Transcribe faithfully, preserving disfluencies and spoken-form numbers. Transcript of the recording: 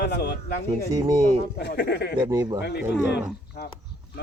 ศูนย์สี่มี แบบนี้บ่อย่างเดียวบ่ ครับ